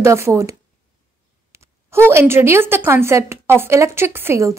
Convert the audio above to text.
Rutherford. Who introduced the concept of electric fields?